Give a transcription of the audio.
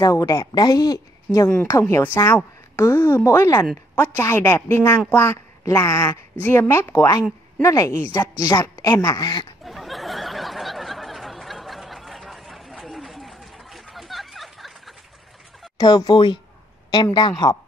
Dâu đẹp đấy, nhưng không hiểu sao, cứ mỗi lần có trai đẹp đi ngang qua là ria mép của anh nó lại giật giật em ạ. Thơ vui, em đang họp.